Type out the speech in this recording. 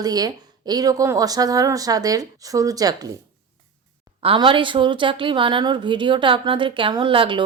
দিয়ে এই রকম অসাধারণ স্বাদের সরু চাকলি। আমার এই সরু চাকলি বানানোর ভিডিওটা আপনাদের কেমন লাগলো?